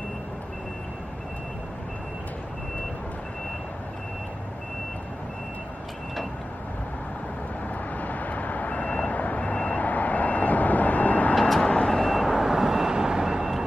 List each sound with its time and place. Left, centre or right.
8.0 s reversing beeps: left
11.3 s vehicle: centre
11.6 s vehicle: left
12.1 s vehicle: centre
12.4 s vehicle: centre